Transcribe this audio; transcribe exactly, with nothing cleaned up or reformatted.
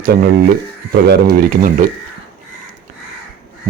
പുസ്തകങ്ങളിൽ ഇപ്രകാരം വിവരിക്കുന്നുണ്ട്.